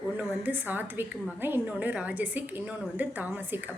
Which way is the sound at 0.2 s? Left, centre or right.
Right.